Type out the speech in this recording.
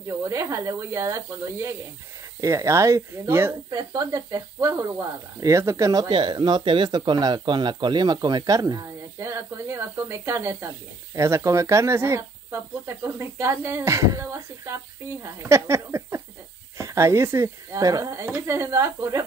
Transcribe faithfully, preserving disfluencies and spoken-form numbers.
De oreja le voy a dar cuando llegue. Y, ay, y, y no, un prestón de pescuezo lo voy a dar. Y esto que no te, no te ha visto con la, con la colima come carne. Ay, la colima come carne también. Esa come carne, sí. Esa paputa come carne, no le voy a citar pijas, cabrón. Ahí sí, pero... Allí se me va a correr.